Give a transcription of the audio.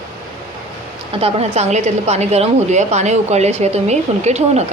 आता आपण हे चांगले त्यातलं पाणी गरम होऊ देऊया. पाणी उकळल्याशिवाय तुम्ही फुनके ठेवू नका.